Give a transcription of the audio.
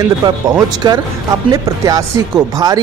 केंद्र पर पहुंचकर अपने प्रत्याशी को भारी।